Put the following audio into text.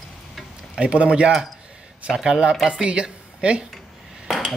Ahí podemos ya sacar la pastilla, ¿okay?